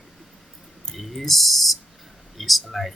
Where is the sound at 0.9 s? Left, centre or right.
Centre.